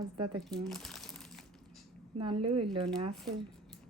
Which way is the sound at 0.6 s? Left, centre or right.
Centre.